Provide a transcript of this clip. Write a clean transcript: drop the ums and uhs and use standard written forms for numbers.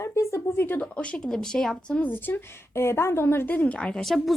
Biz de bu videoda o şekilde bir şey yaptığımız için ben de onlara dedim ki arkadaşlar bu